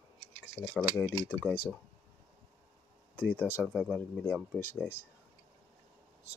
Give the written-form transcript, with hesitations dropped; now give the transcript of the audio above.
Kasi nakalagay dito guys, oh, 3,500 milliamperes guys.